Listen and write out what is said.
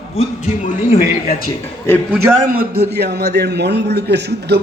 বুদ্ধি মলিন হয়ে গেছে। এই পূজার মধ্য দিয়ে আমাদের মনগুলোকে শুদ্ধ।